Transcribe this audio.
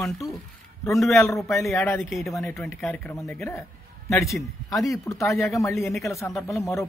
అంటూ 2000 రూపాయలు ఏడాదికి వేయడం అనేటువంటి కార్యక్రమం దగ్గర నడిచింది. అది ఇప్పుడు తాజాగా మళ్ళీ ఎన్నికల సందర్భంలో మరో